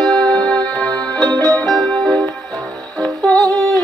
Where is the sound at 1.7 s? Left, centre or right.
Centre.